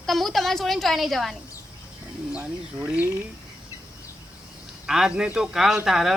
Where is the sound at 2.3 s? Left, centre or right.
Right.